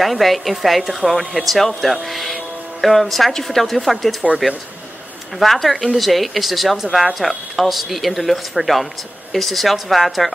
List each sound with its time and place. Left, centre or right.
0.0 s speech: centre
5.4 s speech: centre